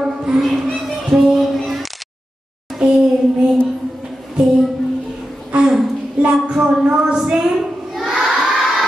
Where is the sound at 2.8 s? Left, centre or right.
Right.